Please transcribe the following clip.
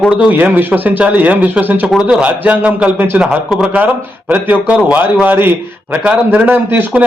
ఏం విశ్వసించాలి, ఏం విశ్వసించకూడదు, రాజ్యాంగం కల్పించిన హక్కు ప్రకారం ప్రతి ఒక్కరు వారి వారి ప్రకారం నిర్ణయం తీసుకునే.